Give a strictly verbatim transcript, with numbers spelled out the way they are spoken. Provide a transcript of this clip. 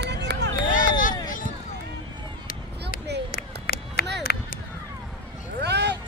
Help me. Come on. All right.